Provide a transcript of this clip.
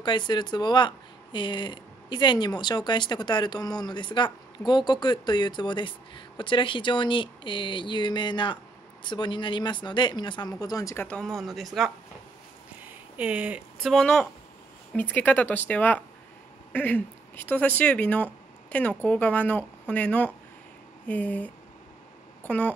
介するツボは、以前にも紹介したことあると思うのですが、合谷というツボです。こちら非常に有名なツボになりますので、皆さんもご存知かと思うのですが、ツボの見つけ方としては、人差し指の手の甲側の骨の、この